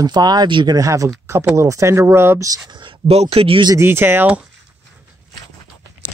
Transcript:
Fives, you're going to have a couple little fender rubs. Boat could use a detail.